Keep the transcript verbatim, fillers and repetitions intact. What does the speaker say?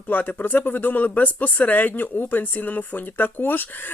Плати. Про це повідомили безпосередньо у пенсійному фонді. Також